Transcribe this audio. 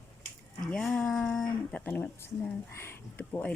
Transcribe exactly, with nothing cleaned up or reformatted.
Ayan, nagtatanim na po sila. Ito po ay